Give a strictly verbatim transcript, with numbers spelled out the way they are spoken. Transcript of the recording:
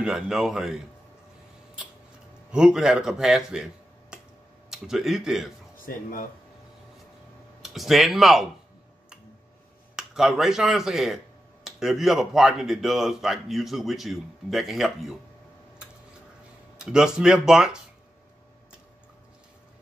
Not know, honey. Who could have the capacity to eat this? Send Mo. Send Mo. Because Rayshawn said, if you have a partner that does like YouTube with you, that can help you. The Smith Bunch.